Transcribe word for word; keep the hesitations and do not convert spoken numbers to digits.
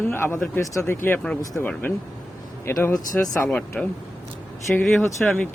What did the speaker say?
আমাদের পেজটা দেখলে আপনারা বুঝতে পারবেন। এটা হচ্ছে সালোয়ারটা। সেগুলি হচ্ছে আমি।